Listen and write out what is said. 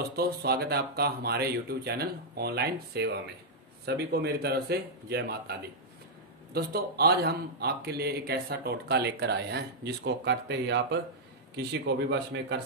दोस्तों, स्वागत है आपका हमारे YouTube channel online सेवा में। सभी को मेरी तरफ से जय माता दी। दोस्तों, आज हम आपके लिए एक ऐसा टोटका लेकर आए हैं जिसको करते ही आप किसी को भी वश में कर।